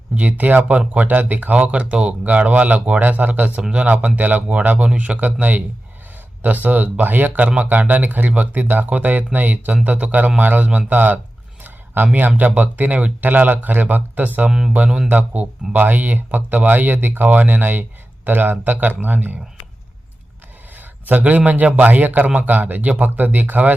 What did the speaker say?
जिथे आपण खोटा दिखावा करतो, गाढवाला घोड्यासारखं समजून आपण त्याला घोडा बनवू शकत नाही. तसंच बाह्य कर्मकांडाने खरी भक्ती दाखवता येत नाही. संत तुकाराम महाराज म्हणतात, आम्ही आमच्या भक्तीने विठ्ठलाला खरे भक्त बनवून दाखवू, फक्त बाह्य दिखावाने नाही तर अंतःकरणाने. सगळी म्हणजे बाह्य कर्मकांड जे फक्त दिखाव्या.